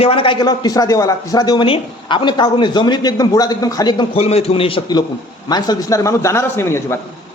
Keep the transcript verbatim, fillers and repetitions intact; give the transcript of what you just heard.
देवानं काय केलं? तिसरा देवाला, तिसरा देव म्हणे, आपण एक काम करू म्हणे, जमिनीत एकदम बुडात, एकदम खाली, एकदम खोलमध्ये ठेवून हे शक्ती लपून, माणसाला दिसणारे माणूस जाणारच नाही म्हणे अजिबात.